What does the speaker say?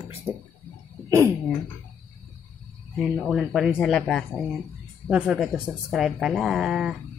Ayan. Ayan, maulan pa rin sa labas. Ayan. Don't forget to subscribe pala.